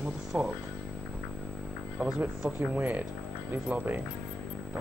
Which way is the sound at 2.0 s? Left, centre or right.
Right.